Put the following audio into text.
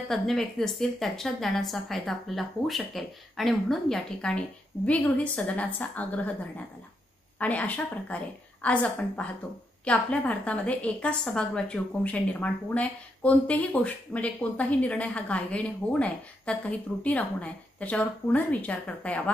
तज्ज्ञ व्यक्ती असतील त्यांच्या ज्ञानाचा फायदा आपल्याला होऊ शकेल आणि म्हणून या ठिकाणी द्विगृही सदनाचा आग्रह धरण्यात आला. आणि अशा प्रकारे आज आपण पाहतो की आपल्या भारतामध्ये एकाच सभागृहाची हुकुमशाही निर्माण होऊ नये, कोणतीही गोष्ट म्हणजे कोणताही निर्णय हा घाईघाईने होऊ नये, त्यात काही त्रुटी राहू नये, त्याच्यावर पुनर्विचार करता यावा.